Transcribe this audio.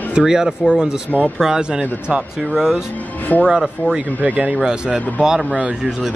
3 out of 4 wins a small prize, any of the top 2 rows. 4 out of 4, you can pick any row. So the bottom row is usually